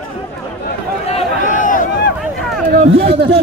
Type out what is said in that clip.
Yakka.